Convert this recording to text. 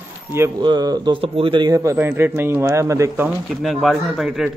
ये दोस्तों पूरी तरीके से पेनिट्रेट नहीं हुआ है। मैं देखता हूँ कितने बार इसमें पेनिट्रेट।